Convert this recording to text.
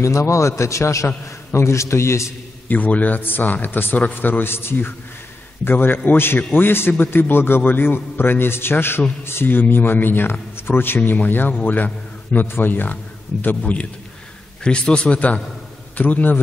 Миновала эта чаша, он говорит, что есть и воля Отца. Это 42 стих. Говоря: «Отче, о, если бы Ты благоволил пронесть чашу сию мимо меня, впрочем, не моя воля, но Твоя да будет». Христос в это трудное